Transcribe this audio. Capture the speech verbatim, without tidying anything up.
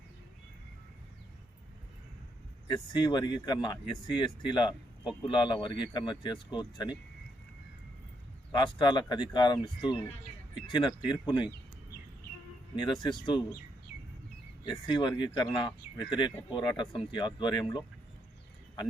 SC వర్గీకరణ, SC ఎస్టీల ఉపకులాల వర్గీకరణ చేసుకోవచ్చని రాష్ట్రాలకు అధికారం ఇస్తూ ఇచ్చిన తీర్పుని నిరసిస్తూ ఎస్సీ వర్గీకరణ వ్యతిరేక పోరాట సమితి ఆధ్వర్యంలో.